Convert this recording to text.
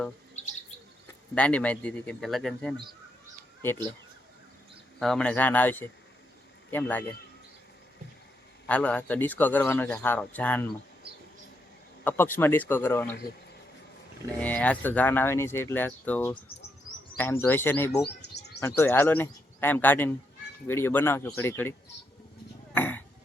દાંડી મારી દીધી, કેમ કે લગ્ન છે ને એટલે. હવે હમણાં જાન આવશે, કેમ લાગે? હાલો, આ તો ડિસ્કો કરવાનો છે હારો જાનમાં, અપક્ષમાં ડિસ્કો કરવાનો છે. અને આજ તો જાન આવે નહીં છે એટલે આજ તો ટાઈમ તો હશે નહીં બહુ, પણ તોય હાલો ને ટાઈમ કાઢીને વિડીયો બનાવશું ઘડી ઘડી.